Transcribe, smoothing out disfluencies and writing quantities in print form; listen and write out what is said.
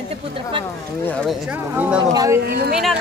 Mira, a ver, ilumínanos. Ilumínanos.